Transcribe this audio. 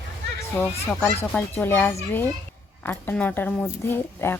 সকাল সকাল চলে আসবে 8টা 9টার মধ্যে।